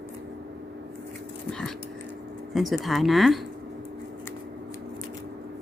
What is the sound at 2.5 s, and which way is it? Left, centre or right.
Speech, centre.